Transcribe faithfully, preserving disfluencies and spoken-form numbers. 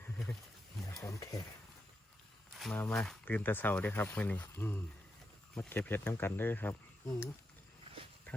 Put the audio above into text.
เนี่ยของแท้ มามาตื่นแต่เช้าเด้อครับมื้อนี้ อืม มาเก็บเห็ดน้ำกันเด้อครับ อืม